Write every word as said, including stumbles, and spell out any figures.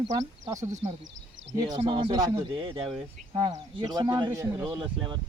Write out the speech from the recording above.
पान असं दिसणार ते. एक समान हे असं असं राहतं रेषेमध्ये. ते त्यावेळेस. हा, एक समान सुरुवातीला जे रेषेमध्ये. रोल असल्यावर.